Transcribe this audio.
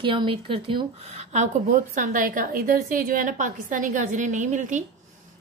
किया। उम्मीद करती हूँ आपको बहुत पसंद आएगा। इधर से जो है ना पाकिस्तानी गाजरें नहीं मिलती।